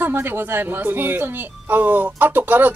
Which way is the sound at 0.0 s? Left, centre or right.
Right.